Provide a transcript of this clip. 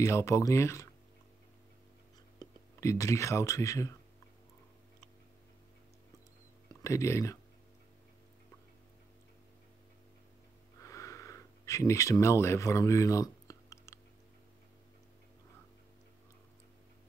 Die helpen ook niet echt. Die drie goudvissen. Nee, die ene. Als je niks te melden hebt, waarom doe je dan...